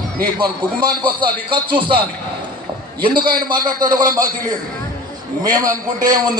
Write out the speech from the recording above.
నీ మన కుటుంబానికి వస్తా, నీ కథ చూస్తా అని. ఎందుకు ఆయన మాట్లాడతాడో కూడా మాకు తెలియదు. మేము అనుకుంటే ఏముంది.